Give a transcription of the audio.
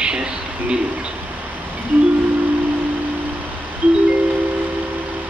6 minut.